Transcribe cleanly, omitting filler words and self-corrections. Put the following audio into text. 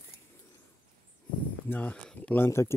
Na planta que